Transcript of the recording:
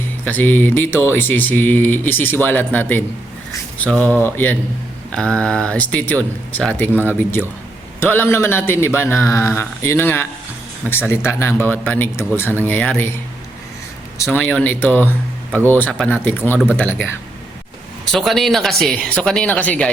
Kasi dito isisiwalat natin. So, yan. Stay tuned sa ating mga video. So, alam naman natin, di ba, na yun na nga, nagsalita na ang bawat panig tungkol sa nangyayari. So, ngayon ito, pag-uusapan natin kung ano ba talaga. So, kanina kasi guys,